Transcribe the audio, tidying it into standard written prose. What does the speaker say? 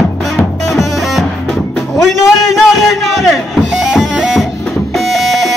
Oy nare nare nare.